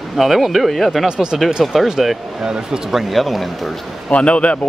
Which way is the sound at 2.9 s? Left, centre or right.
Centre.